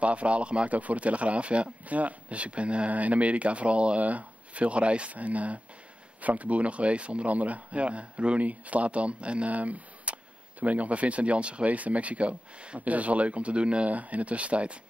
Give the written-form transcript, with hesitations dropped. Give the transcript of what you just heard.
Paar verhalen gemaakt, ook voor de Telegraaf, ja. Ja. Dus ik ben in Amerika vooral veel gereisd. En Frank de Boer nog geweest, onder andere. Ja. En Rooney, Zlatan. En toen ben ik nog bij Vincent Janssen geweest in Mexico. Okay. Dus dat is wel leuk om te doen in de tussentijd.